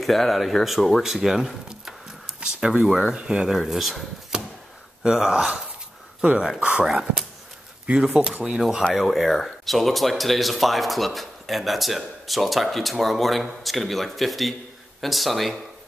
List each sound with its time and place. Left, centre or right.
0.0 s speech: centre
1.0 s keys jangling: centre
2.4 s speech: centre
3.5 s speech: centre
4.3 s a sound: centre
5.0 s speech: centre
6.6 s speech: right
6.9 s speech: centre
7.8 s speech: centre
8.5 s speech: centre